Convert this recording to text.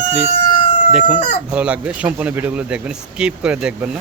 Please দেখুন, ভালো লাগবে। সম্পূর্ণ ভিডিওগুলো দেখবেন, স্কিপ করে দেখবেন না।